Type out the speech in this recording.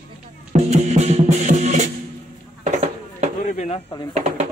Sorry, Bina, talimpak.